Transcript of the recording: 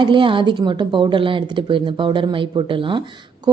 பேக்லேயே ஆதிக்கு மட்டும் பவுடர்லாம் எடுத்துகிட்டு போயிருந்தேன். பவுடர் my போட்டுலாம்.